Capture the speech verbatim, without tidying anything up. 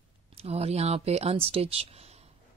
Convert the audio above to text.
और यहाँ पे अनस्टिच।